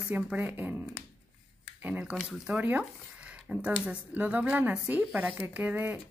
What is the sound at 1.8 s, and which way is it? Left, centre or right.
Speech, right.